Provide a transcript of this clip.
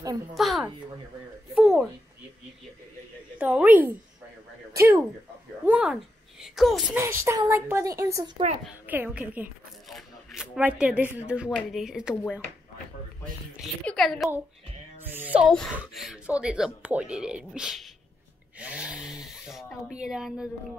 In 5, 4, 3, 2, 1. Go smash that like button and subscribe. Okay. Right there, this is what it is. It's a whale. You guys go so disappointed in me. I'll be at another.